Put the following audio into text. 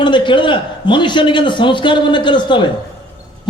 ಅಂತ ಕೇಳಿದ್ರೆ ಮನುಷ್ಯನಿಗೆ ಒಂದು ಸಂಸ್ಕಾರವನ್ನು ಕಲಿಸ್ತವೆ.